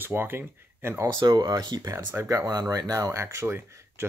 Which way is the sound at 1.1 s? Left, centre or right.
Right.